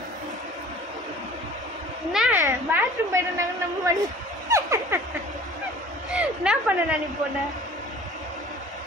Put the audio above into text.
என்ன பாத்ரூம் போயிட்டு வந்தாங்க நம்ம என்ன பண்ண நான் இப்போ?